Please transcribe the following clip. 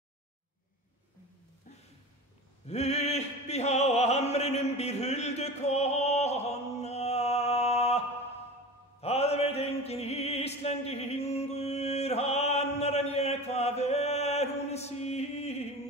Upp í háa hamrinum býr huldukona. Það veit enginn Íslendingur annar en ég hvað vel hún syngur.